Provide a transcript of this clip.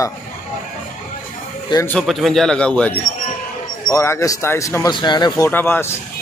355 लगा हुआ है जी। और आगे 27 नंबर स्टैंड है फोर्ट अब्बास।